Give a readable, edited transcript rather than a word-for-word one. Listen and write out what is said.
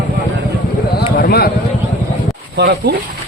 కొరకు.